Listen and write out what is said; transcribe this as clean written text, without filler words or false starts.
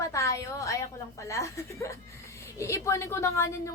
Pa tayo. Ay, ako lang pala. Iipunin ko na nga niyan yung